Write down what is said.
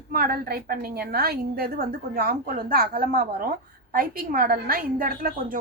Model try பண்ணீங்கன்னா இந்த இது வந்து கொஞ்சம் ஆம்கோல் வந்து அகலமாக வரும். பைப்பிங் மாடல்னா இந்த இடத்துல கொஞ்சம்.